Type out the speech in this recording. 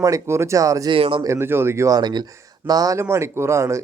മണിക്കൂർ ചാർജ് ചെയ്യണം എന്ന് ചോദിക്കുകയാണെങ്കിൽ 4 മണിക്കൂറാണ്.